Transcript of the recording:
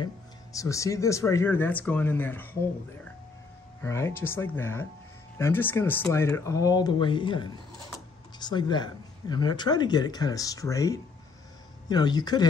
So see this right here? That's going in that hole there. All right, just like that. And I'm just gonna slide it all the way in, just like that. And I'm gonna try to get it kind of straight. You know, you could